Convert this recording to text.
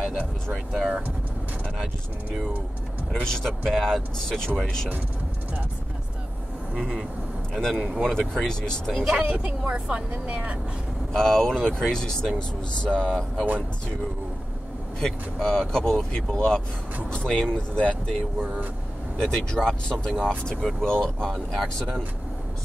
That was right there, and I just knew, and it was just a bad situation. That's messed up. Mm-hmm. And then one of the craziest things. You got anything more fun than that? One of the craziest things was I went to pick a couple of people up who claimed that they dropped something off to Goodwill on accident.